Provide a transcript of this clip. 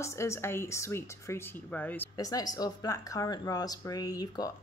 This is a sweet fruity rose. There's notes of blackcurrant, raspberry, you've got